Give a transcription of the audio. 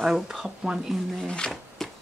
I will pop one in there.